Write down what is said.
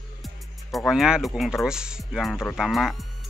Pokoknya dukung terus, yang terutama.